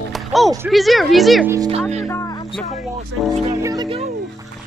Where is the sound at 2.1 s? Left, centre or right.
Centre.